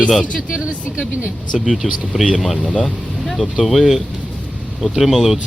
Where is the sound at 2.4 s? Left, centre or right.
Centre.